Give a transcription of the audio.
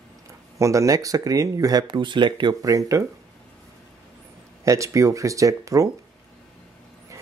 On the next screen, you have to select your printer, HP OfficeJet Pro.